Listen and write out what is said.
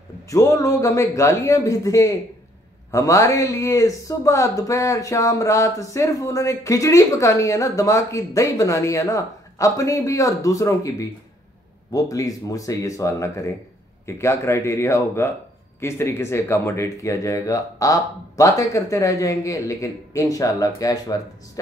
जो लोग हमें गालियां भी दें, हमारे लिए सुबह, दोपहर, शाम, रात सिर्फ उन्होंने खिचड़ी पकानी है ना, दिमाग की दही बनानी है ना, अपनी भी और दूसरों की भी, वो प्लीज मुझसे ये सवाल ना करें कि क्या क्राइटेरिया होगा, किस तरीके से अकोमोडेट किया जाएगा। आप बातें करते रह जाएंगे, लेकिन इंशाल्लाह कैश वर्थ।